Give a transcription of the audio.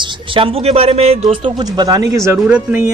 Shampoo के बारे में दोस्तों कुछ बताने की ज़रूरत नहीं है।